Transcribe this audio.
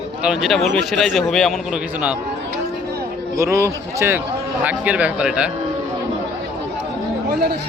কারণ যেটা বলবে সেটাই যে হবে এমন কোনো কিছু না। গরু হচ্ছে ভাগ্যের ব্যাপার এটা।